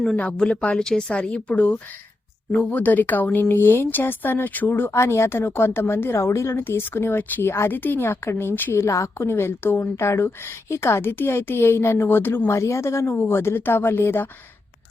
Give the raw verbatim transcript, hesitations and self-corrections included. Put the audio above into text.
నవ్వుల పాలు చేశారు. ఇప్పుడు నువ్వు దొరికావు, నిన్ను ఏం చేస్తానో చూడు అని అతను కొంతమంది రౌడీలను తీసుకుని వచ్చి అదితిని అక్కడి నుంచి లాక్కుని వెళ్తూ ఉంటాడు. ఇక అదితి అయితే, ఏయ్ నన్ను వదులు, మర్యాదగా నువ్వు వదులుతావా లేదా?